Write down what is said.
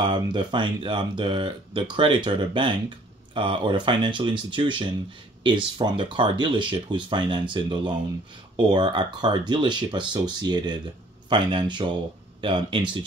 The creditor, the bank, or the financial institution is from the car dealership who's financing the loan, or a car dealership associated financial institution.